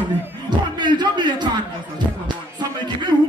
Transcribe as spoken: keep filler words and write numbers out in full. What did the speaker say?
One mil Jamaican. So me give me.